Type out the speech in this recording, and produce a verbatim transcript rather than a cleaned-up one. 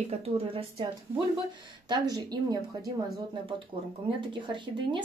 Которые растят бульбы, также им необходима азотная подкормка. У меня таких орхидей несколько.